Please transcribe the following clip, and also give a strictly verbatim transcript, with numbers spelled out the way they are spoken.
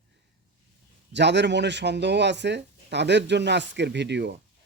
যাদের মনে সন্দেহ আছে তাদের জন্য আজকের ভিডিও।